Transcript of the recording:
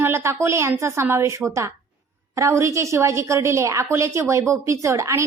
स्नेहलता कोले यांचा समावेश होता. राहुरीचे शिवाजी कर्डिले, अकोल्याचे वैभव पिचड आणि